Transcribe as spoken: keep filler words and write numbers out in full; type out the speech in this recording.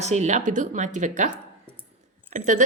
ആവശ്യമില്ല, അപ്പം ഇത് മാറ്റി വെക്കാം. അടുത്തത്.